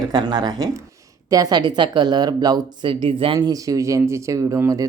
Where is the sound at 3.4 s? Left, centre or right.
Right.